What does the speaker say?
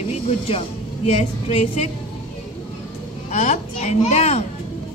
Good job. Yes, trace it up and down.